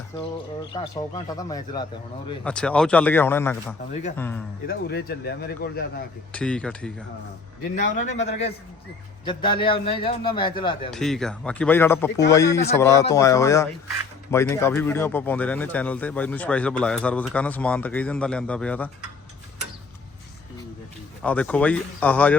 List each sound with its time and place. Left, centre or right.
0.7 s a man's voice: centre
4.6 s speech: left
6.3 s speech: centre
7.9 s a man's voice: left
10.9 s a man's voice: centre
21.2 s speech: centre